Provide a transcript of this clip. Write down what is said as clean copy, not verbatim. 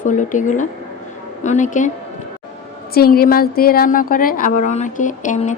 ফুলুটিগুলো অনেকে চিংড়ি মাছ দিয়ে রান্না করে, আবার অনেকে এমনি।